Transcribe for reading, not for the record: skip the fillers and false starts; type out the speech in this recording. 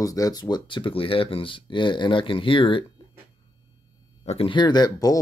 That's what typically happens. Yeah, and I can hear it. I can hear that bulb.